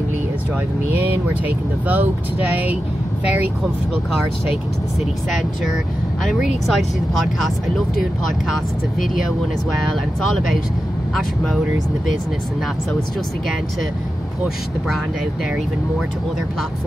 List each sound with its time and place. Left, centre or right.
1.9 s speech: right
6.2 s speech: centre